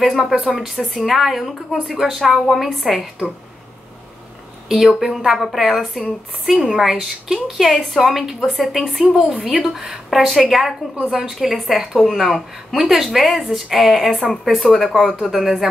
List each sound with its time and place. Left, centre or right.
0.2 s speech: centre
4.6 s a woman's voice: centre
8.5 s speech: centre
9.0 s a woman's voice: centre